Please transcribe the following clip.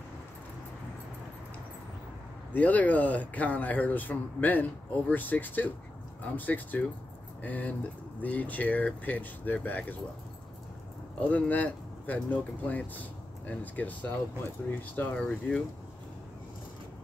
The other con I heard was from men over 6'2". I'm 6'2", and the chair pinched their back as well. Other than that, I've had no complaints, and it's got a solid 0.3 star review.